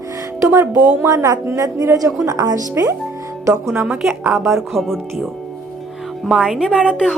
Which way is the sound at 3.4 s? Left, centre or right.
Right.